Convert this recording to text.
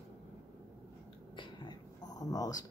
Okay, almost.